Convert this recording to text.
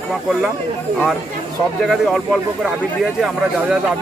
করলাম। আর সব জায়গাতে অল্প অল্প করে আবির দিয়েছে, আমরা যা যা।